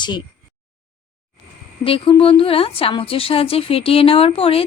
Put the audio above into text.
দেখুন বন্ধুরা, চামচের সাহায্যে ফেটিয়ে নেওয়ার পরে